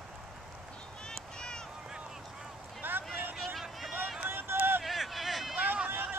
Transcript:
Come on, Brandon! Come on, Brandon! Come on, Brandon!